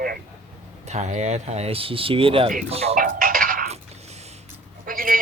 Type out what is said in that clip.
ถ่ายชีวิตอะ เมื่อกี้นี้